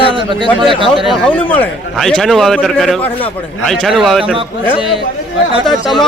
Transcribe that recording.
પટેલ હવને મળે. હાલ શાનું વાવેતર કરેલું? પાઠ ના પડે. હાલ શાનું વાવેતર? અત્યારે.